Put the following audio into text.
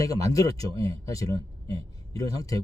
만들었죠. 예, 사실은. 예, 이런 상태고.